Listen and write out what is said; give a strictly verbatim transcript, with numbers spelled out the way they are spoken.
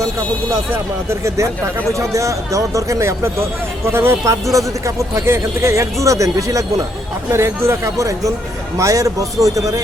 কাপড়গুলো আছে আমাদেরকে দেন, টাকা পয়সা দেওয়া দেওয়ার দরকার নেই। আপনার কথা বলে পাঁচ জোড়া যদি কাপড় থাকে এখান থেকে এক জোড়া দেন, বেশি লাগবো না। আপনার এক জোড়া কাপড় একজন মায়ের বস্ত্র হইতে পারে।